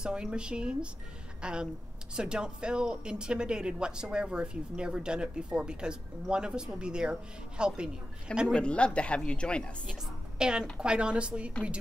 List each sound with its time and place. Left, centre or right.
0.0 s speech: centre
8.5 s speech: centre
10.4 s speech: centre